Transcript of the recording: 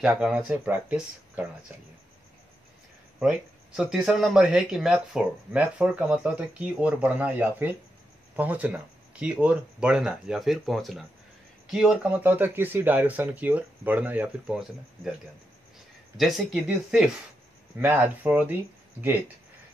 क्या करना चाहिए? प्रैक्टिस करना चाहिए, राइट। सो तीसरा नंबर है कि make for. Make for का मतलब होता है की ओर बढ़ना या फिर पहुंचना, की ओर बढ़ना या फिर पहुंचना। की ओर का मतलब होता है किसी डायरेक्शन की ओर बढ़ना या फिर पहुंचना। ध्यान दें, जैसे कि the thief made for the gate.